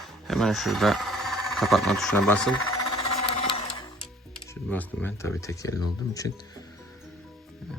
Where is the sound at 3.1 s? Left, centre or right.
Left.